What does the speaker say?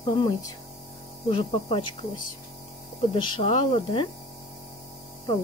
Помыть. Уже попачкалась. Подышала, да?